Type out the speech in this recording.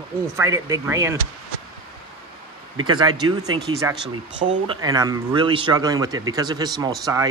Oh, fight it, big man. Because I do think he's actually pulled, and I'm really struggling with it because of his small size.